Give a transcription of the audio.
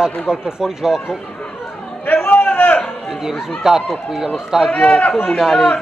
Un gol per fuorigioco. Quindi il risultato qui allo stadio comunale.